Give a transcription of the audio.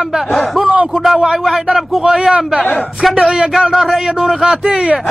Dhun oon ku dhaawacay waxay dharab ku qooyaanba, iska dhiciya gaal dhoorre iyo dhuuniqaatiiye.